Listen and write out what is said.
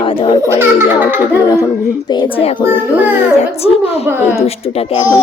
খাওয়া দাওয়ার পরে এই যে আমার পুপলুর এখন ঘুম পেয়েছে, এখন উপরে নিয়ে যাচ্ছি। এই দুষ্টুটাকে এখন।